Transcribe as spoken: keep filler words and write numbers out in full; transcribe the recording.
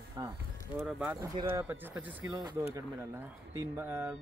हाँ। और बाद में फिर पच्चीस पच्चीस किलो दो एकड़ में डालना है, तीन बार।